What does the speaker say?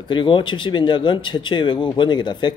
그리고 70인역은 최초의 외국어 번역이다.